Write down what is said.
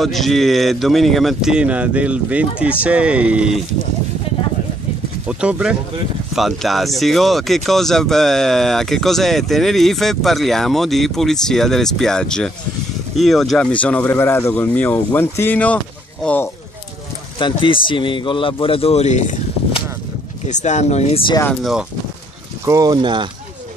Oggi è domenica mattina del 26 ottobre. Fantastico. Che cosa è Tenerife? Parliamo di pulizia delle spiagge. Io già mi sono preparato col mio guantino, ho tantissimi collaboratori che stanno iniziando con